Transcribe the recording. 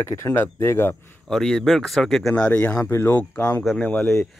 के ठंडा देगा। और ये बिल्कुल सड़क के किनारे यहाँ पे लोग काम करने वाले।